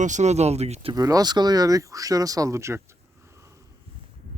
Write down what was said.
Arasına daldı gitti böyle. Az kala yerdeki kuşlara saldıracaktı.